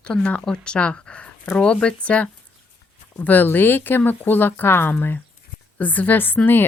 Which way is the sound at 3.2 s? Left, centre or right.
Left.